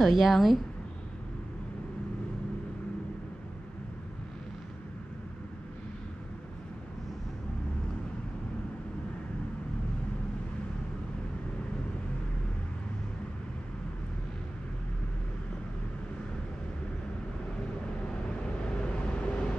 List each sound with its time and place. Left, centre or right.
0.0 s a woman's voice: centre
18.8 s vehicle: left